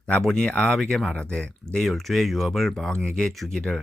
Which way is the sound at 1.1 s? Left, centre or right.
Left.